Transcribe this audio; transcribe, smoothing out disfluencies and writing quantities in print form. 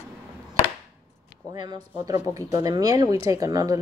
Cogemos otro poquito de miel. We take another.